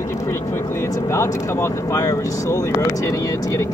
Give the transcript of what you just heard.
Cooking pretty quickly. It's about to come off the fire. We're just slowly rotating it to get it